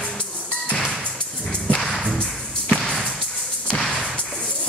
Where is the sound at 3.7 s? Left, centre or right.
Centre.